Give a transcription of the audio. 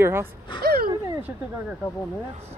Your house? I think it should take like a couple of minutes.